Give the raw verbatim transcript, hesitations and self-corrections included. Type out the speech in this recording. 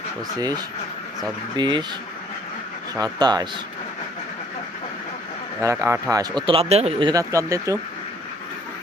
পঁচিশ, ছাব্বিশ, সাতাশ, আর এক আঠাশ। ও তো লাভ দে, ওই জায়গা লাভ দে একটু।